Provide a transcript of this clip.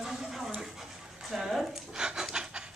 Tub.